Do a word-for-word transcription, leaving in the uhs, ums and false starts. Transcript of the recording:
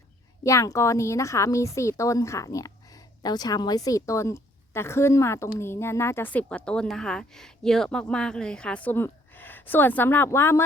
อย่างกอนี้นะคะมีสี่ต้นค่ะเนี่ย เราชำไว้สี่ต้น แต่ขึ้นมาตรงนี้เนี่ยน่าจะสิบกว่าต้นนะคะ เยอะมากๆเลยค่ะ ส่วน ส่วนสำหรับว่าเมื่อ